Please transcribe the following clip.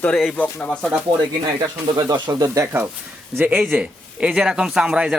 এই বকনা বাচ্চাটা পরে কিনা এটা সুন্দর করে দর্শকদের দেখাও। যে এই যে এরকম চামড়া, এই যে।